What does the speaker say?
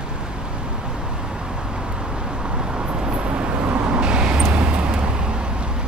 (no speech)